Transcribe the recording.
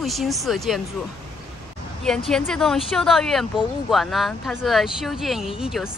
复兴式建筑。眼前这栋修道院博物馆呢，它是修建于19。